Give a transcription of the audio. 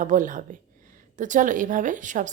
Double হবে। তো চলো এভাবে সব।